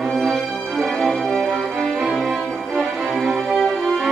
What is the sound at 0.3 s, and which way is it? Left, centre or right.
Music, centre.